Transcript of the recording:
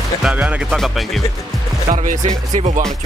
Tää vie ainakin takapenkin. Tarvii sivuvaunut.